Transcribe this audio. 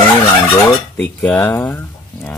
Lanjut 3 ya.